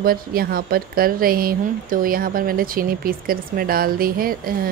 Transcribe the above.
यहाँ पर कर रही हूँ। तो यहाँ पर मैंने चीनी पीस कर इसमें डाल दी है।